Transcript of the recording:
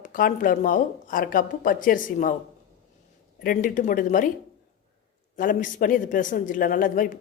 Cornflour மாவு, அரை cup பச்சரிசி மாவு, ரெண்டுட்டும் போட்டு இது மாதிரி நல்லா மிக்ஸ் பண்ணி இது பிசைஞ்சிடலாம். நல்லா இது மாதிரி.